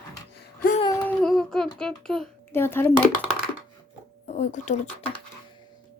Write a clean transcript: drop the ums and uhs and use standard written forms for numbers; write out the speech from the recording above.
내가 다른 맵. 어이구, 떨어졌다.